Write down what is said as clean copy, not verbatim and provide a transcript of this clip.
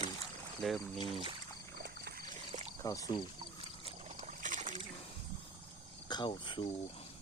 เริ่มมี เข้าสู่